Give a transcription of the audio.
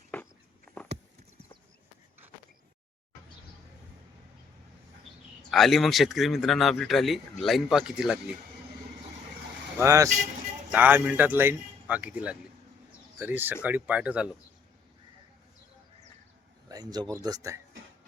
आली मग शेतकरी मित्रांनो आपली ट्रॉली. लाईन पा किती लागली. बस 10 मिनिटात लाईन पा किती लागली. तरी सकाळी पहाटच आलो. लाईन जबरदस्त आहे.